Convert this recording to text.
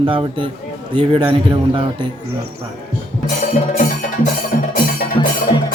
ഉണ്ടാവട്ടെ, ദേവിയുടെ അനുഗ്രഹം ഉണ്ടാവട്ടെ എന്ന് പ്രാർത്ഥന.